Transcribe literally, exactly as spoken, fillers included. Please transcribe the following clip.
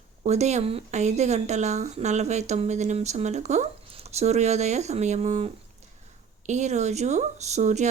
ఉదయం ఐదు గంటల నలభై తొమ్మిది నిమిషములకు సూర్యోదయ సమయము. ఈరోజు సూర్య.